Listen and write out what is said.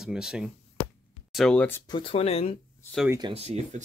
Missing. So let's put one in so we can see if it's